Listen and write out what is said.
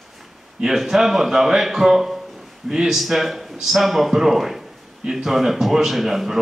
Jer tamo daleko vi ste samo broj, i to nepoželjan broj.